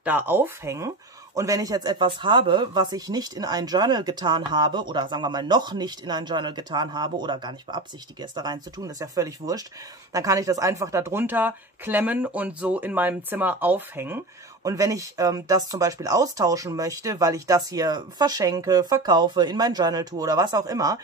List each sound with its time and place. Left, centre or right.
0.0 s speech: centre